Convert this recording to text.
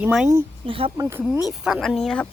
ไหมนะครับ มันคือมีดสั้นอันนี้นะครับ